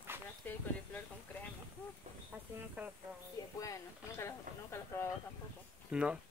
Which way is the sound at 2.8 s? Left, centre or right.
Right.